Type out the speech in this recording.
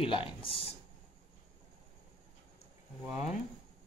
Lines. 1.